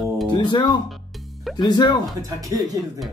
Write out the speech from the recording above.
들리세요? 들리세요? 작게 얘기해도 돼요.